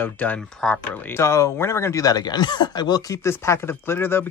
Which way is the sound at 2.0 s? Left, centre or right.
Left.